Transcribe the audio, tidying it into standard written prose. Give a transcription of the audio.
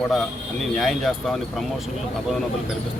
కూడా అన్ని న్యాయం చేస్తామని ప్రమోషన్లు, పదోన్నతులు కల్పిస్తాం.